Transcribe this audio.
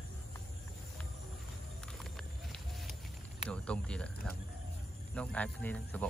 ចូលទុំទៀតឡើងនោះអាចគ្នានឹងសបក។